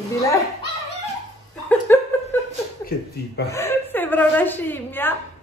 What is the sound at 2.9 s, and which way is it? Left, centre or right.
Speech, left.